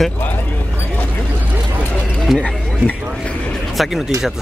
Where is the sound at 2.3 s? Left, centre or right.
Centre.